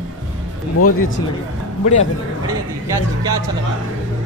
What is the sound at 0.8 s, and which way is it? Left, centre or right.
Speech, left.